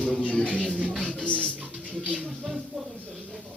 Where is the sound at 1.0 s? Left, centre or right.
Left.